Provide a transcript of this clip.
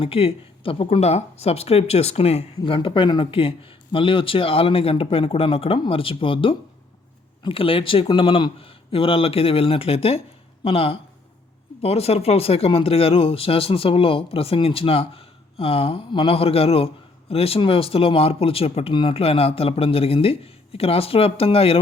తప్పకుండా సబ్స్క్రైబ్ చేసుకుని గంట పైన నొక్కి మళ్ళీ వచ్చే ఆలనే గంట పైన కూడా నొక్కడం మర్చిపోవద్దు. ఇంకా లేట్ చేయకుండా మనం వివరాల్లోకి అయితే వెళ్ళినట్లయితే, మన పౌర సరఫరాల శాఖ మంత్రి గారు శాసనసభలో ప్రసంగించిన మనోహర్ గారు రేషన్ వ్యవస్థలో మార్పులు చేపట్టనున్నట్లు ఆయన తెలపడం జరిగింది. ఇక రాష్ట్ర వ్యాప్తంగా